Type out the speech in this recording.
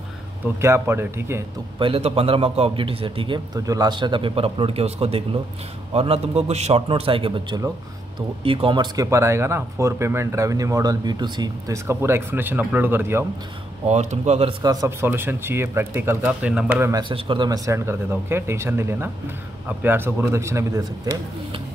तो क्या पढ़े, ठीक है। तो पहले तो 15 मार्क का ऑब्जेक्टिव है, ठीक है। तो जो लास्ट ईयर का पेपर अपलोड किया उसको देख लो। और ना तुमको कुछ शॉर्ट नोट्स आएंगे बच्चे लोग, तो ई कॉमर्स के ऊपर आएगा ना, for payment, revenue model, B2C, तो इसका पूरा एक्सप्लेनेशन अपलोड कर दिया हूँ। और तुमको अगर इसका सब सॉल्यूशन चाहिए प्रैक्टिकल का तो इन नंबर पे मैसेज कर दो, मैं सेंड कर देता हूँ, ओके। टेंशन नहीं लेना, आप प्यार से गुरु दक्षिणा भी दे सकते हैं।